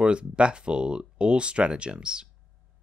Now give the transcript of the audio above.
Baffle all stratagems.